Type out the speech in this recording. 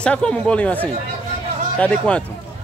Sabe como um bolinho assim? Tá de quanto?